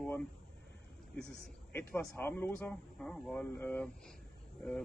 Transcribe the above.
Ist es etwas harmloser, ja, weil